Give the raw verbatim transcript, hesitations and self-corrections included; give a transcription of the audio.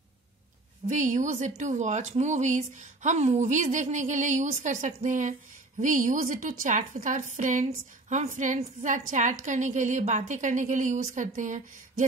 We use it to watch movies. हम movies देखने के लिए यूज़ कर सकते हैं। We use it to chat with our friends. हम फ्रेंड्स के साथ चैट करने के लिए, बातें करने के लिए यूज़ करते हैं।